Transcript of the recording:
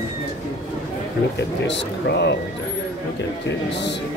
Look at this crowd. Look at this.